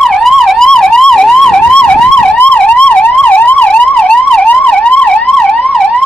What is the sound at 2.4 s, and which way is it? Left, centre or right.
Emergency vehicle, left.